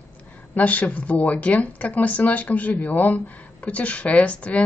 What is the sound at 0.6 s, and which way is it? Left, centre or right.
Speech, left.